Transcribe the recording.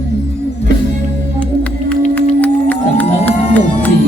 กับน้องโมจี